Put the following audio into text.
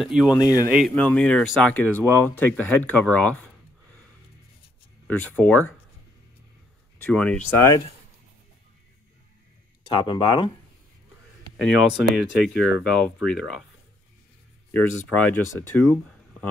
You will need an 8mm socket as well. Take the head cover off. There's four, two on each side, top and bottom. And you also need to take your valve breather off. Yours is probably just a tube.